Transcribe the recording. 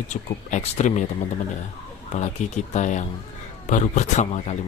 Cukup ekstrim ya teman-teman ya, apalagi kita yang baru pertama kali.